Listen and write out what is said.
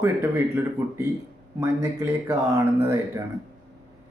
ഇട്ട വീട്ടിലൊരു കുട്ടി മഞ്ഞക്കിളിയെ കാണുന്നതായിട്ടാണ്.